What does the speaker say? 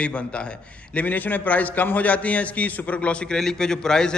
बनता है। लेमिनेशन में प्राइस कम हो जाती है इसकी। Super glossy acrylic पे जो प्राइस है।